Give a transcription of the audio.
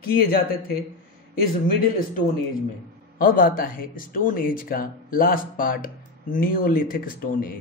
किए जाते थे इस middle stone age में। अब आता है स्टोन एज का last part, Neolithic stone age.